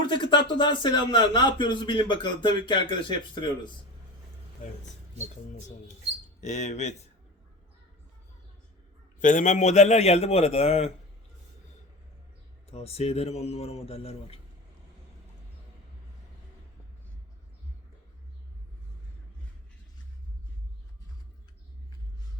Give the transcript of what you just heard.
Buradaki Tatlı'dan selamlar. Ne yapıyoruz bilin bakalım. Tabii ki arkadaşa yapıştırıyoruz. Evet. Bakalım nasıl olacak. Evet. Fenomen modeller geldi bu arada. Ha. Tavsiye ederim, 10 numara modeller var.